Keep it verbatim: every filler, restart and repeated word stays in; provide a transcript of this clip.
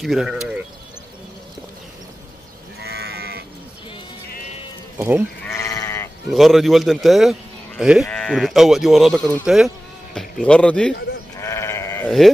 الكبيرة اهم. الغرة دي والده انتايه اهي، واللي بتقوق دي وراها ذكر وانتايه اهي. الغرة دي اهي.